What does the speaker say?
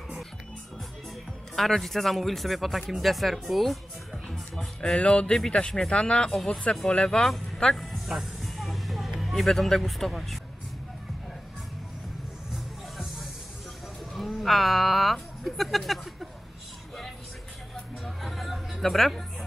A rodzice zamówili sobie po takim deserku. Lody, bita śmietana, owoce, polewa, tak? Tak. I będą degustować. A. Dobre?